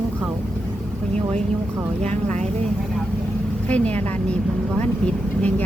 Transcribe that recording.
วข้าว พ่อใหญ่อ้อยหิวข้าวอย่างหลายเลย ไคแน่ร้านนี้เพิ่นบ่ทันปิดแฮ่งย